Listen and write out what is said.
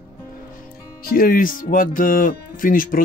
Here is what the finished product.